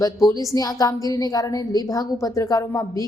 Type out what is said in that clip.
પોલીસની આ કામગીરીને કારણે લેભાગુ પત્રકારોમાં બીક.